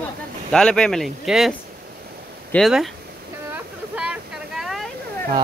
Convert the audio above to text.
Dale, pe, Melín. ¿Qué es? ¿Qué es, ve? Se me va a cruzar cargada.